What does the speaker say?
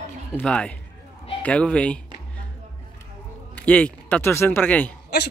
Vai. Quero ver, hein? E aí, tá torcendo pra quem? Oxe.